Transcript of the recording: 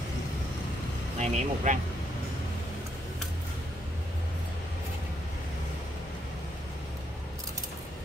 Này mẻ một răng.